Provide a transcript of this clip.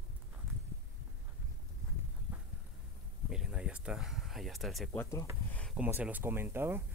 Miren, ahí está el C4. Como se los comentaba,